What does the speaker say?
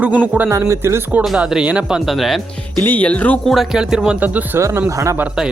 ಕೂಡ ನಾನು ನಿಮಗೆ ತಿಳಿಸ್ಕೊಡೋದಾದ್ರೆ ಏನಪ್ಪ ಅಂತಂದರೆ, ಇಲ್ಲಿ ಎಲ್ಲರೂ ಕೂಡ ಕೇಳ್ತಿರುವಂಥದ್ದು, ಸರ್ ನಮ್ಗೆ ಹಣ ಬರ್ತಾ.